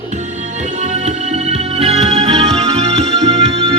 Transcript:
(no speech)